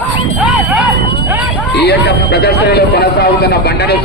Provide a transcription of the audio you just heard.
ఈ యొక్క ప్రదర్శనలో కొనసాగుతున్న బండను.